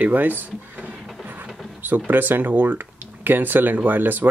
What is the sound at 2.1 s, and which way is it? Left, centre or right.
Speech, right.